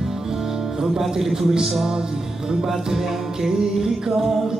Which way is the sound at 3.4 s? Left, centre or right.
Right.